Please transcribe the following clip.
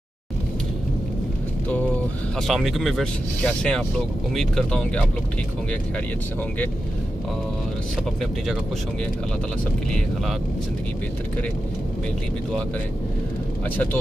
तो अस्सलाम वालेकुम व्यूअर्स, कैसे हैं आप लोग? उम्मीद करता हूँ कि आप लोग ठीक होंगे, खैरियत से होंगे और सब अपने अपनी जगह खुश होंगे। अल्लाह ताला सबके लिए हालात ज़िंदगी बेहतर करे, मेरे लिए भी दुआ करें। अच्छा, तो।